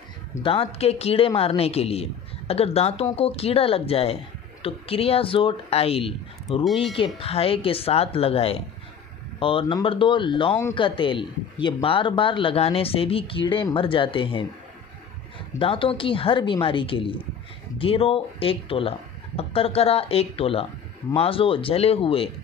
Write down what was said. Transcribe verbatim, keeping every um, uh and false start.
दांत के कीड़े मारने के लिए अगर दांतों को कीड़ा लग जाए तो क्रियाजोट ऑयल रुई के फाए के साथ लगाए। और नंबर दो, लौंग का तेल, ये बार बार लगाने से भी कीड़े मर जाते हैं। दांतों की हर बीमारी के लिए गेरो एक तोला, अकरकरा एक तोला, माजो जले हुए।